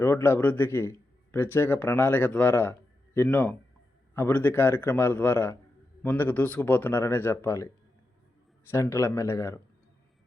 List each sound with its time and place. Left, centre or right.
0.0 s a man's voice: centre
8.7 s a man's voice: centre